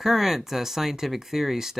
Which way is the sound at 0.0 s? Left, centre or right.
Centre.